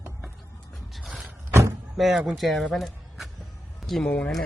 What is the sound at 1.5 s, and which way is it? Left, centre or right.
Vehicle, right.